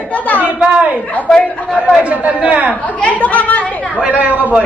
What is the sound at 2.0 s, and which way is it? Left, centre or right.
Speech, right.